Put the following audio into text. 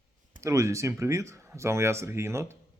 Друзі, всім привіт! З вами я, Сергій Єнот.